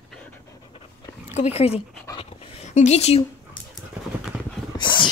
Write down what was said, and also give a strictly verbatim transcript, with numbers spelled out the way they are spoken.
Go be crazy. Get you.